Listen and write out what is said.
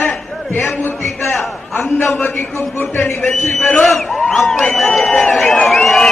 தேமுதிக அங்கம் வகிக்கும் கூட்டணி வெற்றி பெறும். அப்ப இந்த திட்டங்களை.